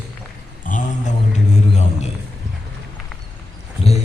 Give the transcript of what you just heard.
ఆనందం ఒకటి వేరుగా ఉంది.